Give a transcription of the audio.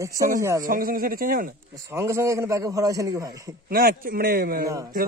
সঙ্গে সঙ্গে সেটা চেঞ্জ হবে না? সঙ্গে সঙ্গে এখানে ব্যাগে ভরা আছে নাকি ভাই? না, মানে।